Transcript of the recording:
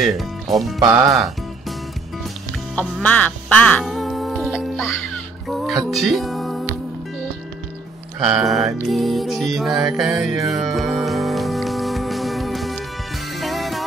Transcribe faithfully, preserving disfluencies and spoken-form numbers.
엄빠. 엄마, 아빠. 아빠. 같이? 밤이 지나가요.